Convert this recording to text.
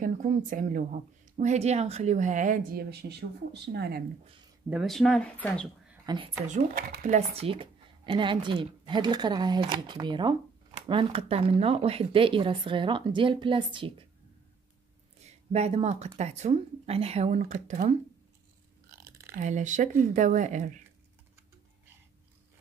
بامكانكم تعملوها. وهذه غنخليوها عادية باش نشوفوا شنو غنعملوا. دابا شنو غنحتاجو؟ غنحتاجو بلاستيك. أنا عندي هاد القرعة هذه كبيرة وغنقطع منها واحد دائرة صغيرة ديال البلاستيك. بعد ما قطعتهم غنحاول نقطعهم على شكل دوائر.